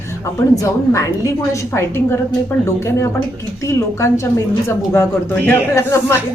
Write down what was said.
आपण जाऊन मॅनली कोणाशी फायटिंग करत नाही, पण डोक्याने आपण किती लोकांच्या मेंदूचा भुगा करतो हे आपल्याला माहिती.